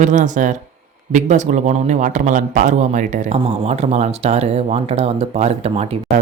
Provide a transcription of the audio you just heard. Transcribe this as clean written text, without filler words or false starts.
இவர் தான் sir big பாஸ்குள்ளே போனோடனே வாட்டர் மெலான் பார்வா மாறிட்டார். ஆமாம், water melon star வாண்டடாக வந்து பாருக்கிட்ட மாட்டி.